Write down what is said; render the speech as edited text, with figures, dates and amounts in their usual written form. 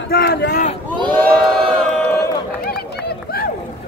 Batalha!